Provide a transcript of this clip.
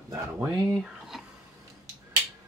That away.